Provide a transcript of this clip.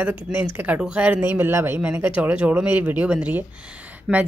तो कितने इंच का काटूँ, खैर नहीं मिल रहा भाई। मैंने कहा छोड़ो छोड़ो, मेरी वीडियो बन रही है। मैं।